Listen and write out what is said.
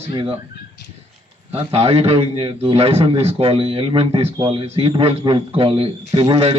మీద తాగి డ్రైవింగ్ చేయొద్దు, లైసెన్స్ తీసుకోవాలి, హెల్మెట్ తీసుకోవాలి, సీట్ బెల్ట్స్ పెట్టుకోవాలి, ట్రిపుల్ రైడింగ్.